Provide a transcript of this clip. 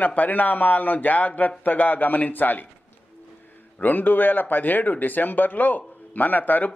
పరిణామాలను జాగ్రత్తగా గమనించాలి. 2017 డిసెంబర్లో మన తరపు.